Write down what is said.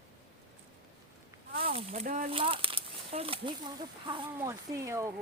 อ้าวมาเดินเลาะต้นพริกมันก็พังหมดสิโอ้โห